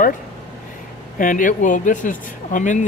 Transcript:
And it will, this is, I'm in